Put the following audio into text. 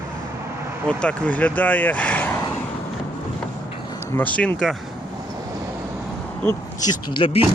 Отак виглядає машинка. Ну, чисто для бізнесу.